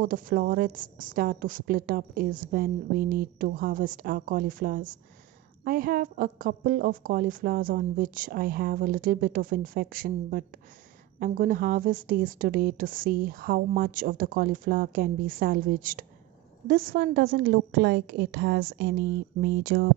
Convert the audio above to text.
The florets start to split up is when we need to harvest our cauliflowers. I have a couple of cauliflowers on which I have a little bit of infection, but I'm going to harvest these today to see how much of the cauliflower can be salvaged. This one doesn't look like it has any major